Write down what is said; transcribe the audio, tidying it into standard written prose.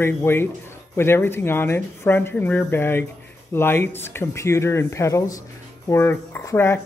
Weight with everything on it, front and rear bag, lights, computer, and pedals were cracked.